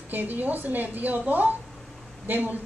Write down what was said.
Que Dios le dio don de.